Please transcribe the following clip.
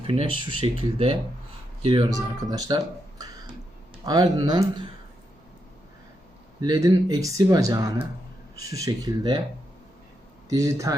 Pine şu şekilde giriyoruz arkadaşlar. Ardından LED'in eksi bacağını şu şekilde dijital.